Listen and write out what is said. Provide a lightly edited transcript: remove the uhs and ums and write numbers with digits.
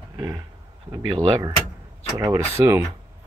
Yeah, that'd be a lever. That's what I would assume.